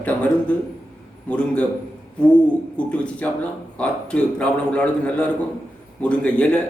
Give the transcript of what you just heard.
மருந்து. முருங்கை பூ கூட்டு வச்சு சாப்பிடலாம். ஹார்ட்டு ப்ராப்ளம் உள்ள ஆளுக்கு நல்லாயிருக்கும். முருங்கை இலை.